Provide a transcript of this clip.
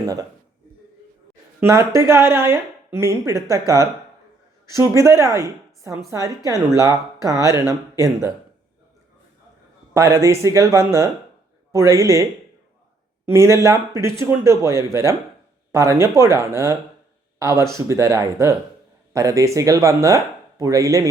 നാട്ടുകാരായ മീൻപിടുത്തക്കാർ ക്ഷുഭിതരായി സംസാരിക്കാനുള്ള കാരണം എന്ത്? പരദേശികൾ വന്ന് പുഴയിലെ മീനെല്ലാം പിടിച്ചുകൊണ്ടുപോയ വിവരം പറഞ്ഞപ്പോഴാണ് അവർ ക്ഷുഭിതരായത്. പരദേശികൾ വന്ന് പുഴയിലെ